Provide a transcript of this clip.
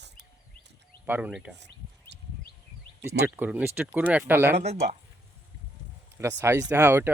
পারুন এটা। স্ট্রেট করুন, স্ট্রেট করুন, একটা ল্যান। দেখবা। এটা সাইজ, হ্যাঁ ওইটা।